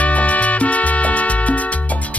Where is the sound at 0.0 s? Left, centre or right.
Left.